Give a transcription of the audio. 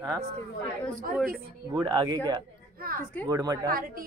हाँ. It was good. Good. आगे क्या? गुड मटा.